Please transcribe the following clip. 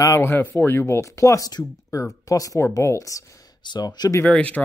Now it'll have 4 U-bolts plus 4 bolts. So should be very strong.